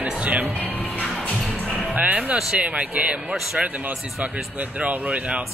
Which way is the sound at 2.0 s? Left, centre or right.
Right.